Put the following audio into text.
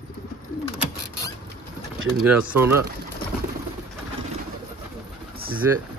Şimdi biraz sonra size.